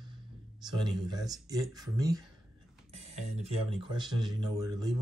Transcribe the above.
So anywho, that's it for me. And if you have any questions, you know where to leave them.